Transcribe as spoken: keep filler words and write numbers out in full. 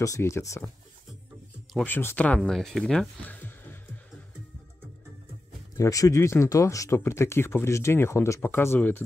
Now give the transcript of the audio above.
Светится. В общем, странная фигня. И вообще удивительно то, что при таких повреждениях он даже показывает.